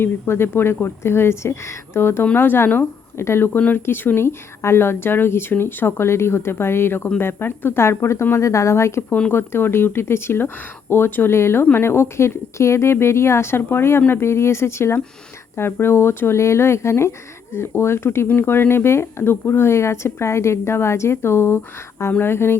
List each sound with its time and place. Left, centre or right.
0.0 s a woman's voice: left
9.0 s speech: centre
9.3 s a woman's voice: left